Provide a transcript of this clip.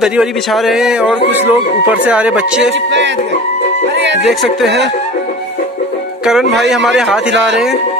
दरी वरी बिछा रहे हैं और कुछ लोग ऊपर से आ रहे बच्चे, देख सकते हैं। करण भाई हमारे हाथ हिला रहे हैं।